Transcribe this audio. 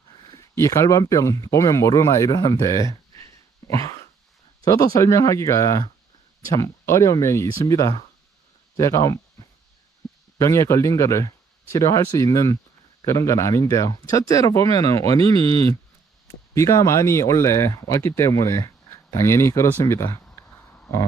이 갈반병 보면 모르나 이러는데 저도 설명하기가 참 어려운 면이 있습니다. 제가 병에 걸린 거를 치료할 수 있는 그런 건 아닌데요. 첫째로 보면은 원인이 비가 많이 원래 왔기 때문에 당연히 그렇습니다.